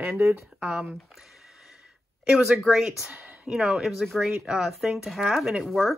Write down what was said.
Ended. It was a great, you know, it was a great thing to have, and it worked.